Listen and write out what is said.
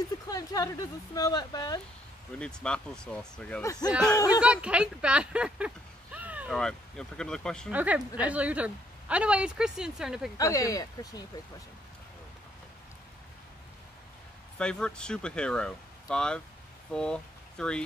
The clam chowder doesn't smell that bad. We need some applesauce to get this. Yeah, we've got cake batter. All right, you want to pick another question? Okay, Ashley, your turn. I know, wait, it's Christian's turn to pick a question. Oh, yeah. Christian, you pick a question. Favorite superhero? 5, 4, 3,